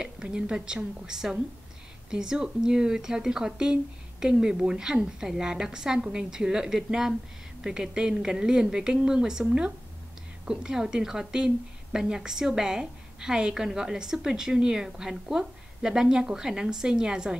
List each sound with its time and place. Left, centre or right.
0.0 s a woman's voice: centre